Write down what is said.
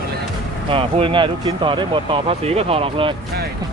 พูดง่ายๆทุกชิ้นถอดได้หมดต่อภาษีก็ถอดออกเลย ใช่